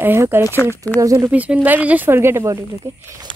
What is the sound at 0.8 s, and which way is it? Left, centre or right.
Speech, left.